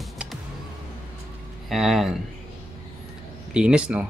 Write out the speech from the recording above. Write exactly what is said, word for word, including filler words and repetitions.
Yan. Linis, no?